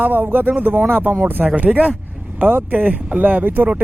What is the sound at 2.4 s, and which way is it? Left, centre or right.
Speech, right.